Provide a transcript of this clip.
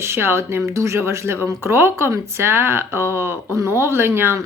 Ще одним дуже важливим кроком це оновлення.